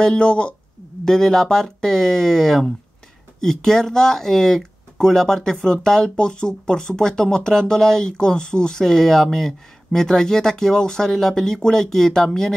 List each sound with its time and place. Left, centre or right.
0.0 s speech: centre
1.0 s speech: centre